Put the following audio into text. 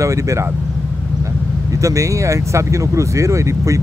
É liberado, né? E também a gente sabe que no Cruzeiro ele foi